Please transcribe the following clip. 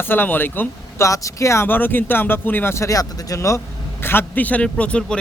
আসসালামু আলাইকুম। তো আজকে আবারও কিন্তু আমরা পূর্ণিমা শাড়ি আপনাদের জন্য খাদ্য শাড়ির প্রচুর।